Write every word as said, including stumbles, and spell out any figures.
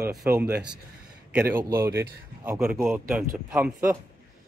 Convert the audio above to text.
Got to film this, get it uploaded. I've got to go down to Panther.